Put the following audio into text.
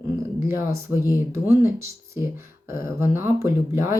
Для своєї донечці вона полюбляє.